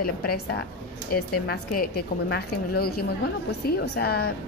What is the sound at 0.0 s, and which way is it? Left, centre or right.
A woman's voice, left.